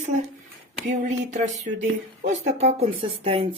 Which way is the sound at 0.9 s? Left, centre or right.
Right.